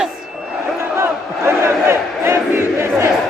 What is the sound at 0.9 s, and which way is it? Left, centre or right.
Crowd, right.